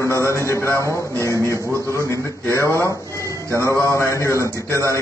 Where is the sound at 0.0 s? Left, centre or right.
Left.